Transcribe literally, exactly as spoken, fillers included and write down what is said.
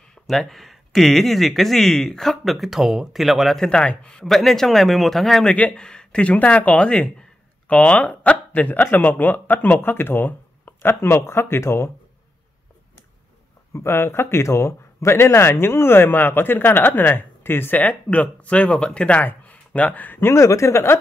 Đấy. Kỷ thì gì? Cái gì khắc được cái thổ thì là gọi là thiên tài. Vậy nên trong ngày mười một tháng hai âm lịch ấy thì chúng ta có gì? Có ất, ất là mộc đúng không? Ất mộc khắc kỷ thổ. Ất mộc khắc kỷ thổ. À, khắc kỷ thổ. Vậy nên là những người mà có thiên can là ất này này thì sẽ được rơi vào vận thiên tài. Đó. Những người có thiên can ất.